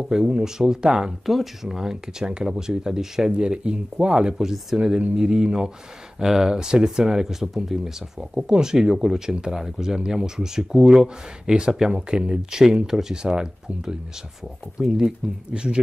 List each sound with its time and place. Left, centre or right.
0.1 s speech: centre
1.2 s speech: centre